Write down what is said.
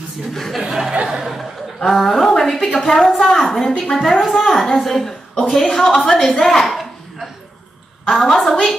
No, when we pick your parents ah, when I pick my parents ah. Then I say, okay, how often is that? Once a week.